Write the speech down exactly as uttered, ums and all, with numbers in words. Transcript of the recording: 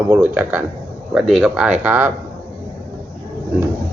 บ่รู้จักกันสวัสดีครับอ้ายครับ อืม